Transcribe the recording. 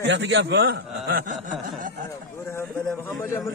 Yaxshi gap ha.